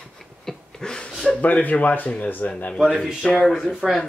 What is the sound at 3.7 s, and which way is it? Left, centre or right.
Speech, centre.